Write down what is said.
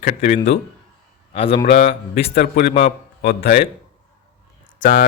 শিক্ষার্থীবৃন্দু, আজ আমরা বিস্তার পরিমাপ অধ্যায়ের 4।